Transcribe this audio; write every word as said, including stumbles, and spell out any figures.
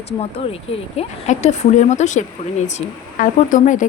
মতো রেখে রেখে একটা ফুলের মতো শেপ করে নিয়েছি। তারপর তোমরা এটা।